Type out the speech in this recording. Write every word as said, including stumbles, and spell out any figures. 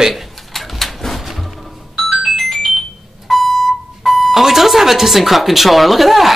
Wait. Oh, it does have a ThyssenKrupp controller. Look at that.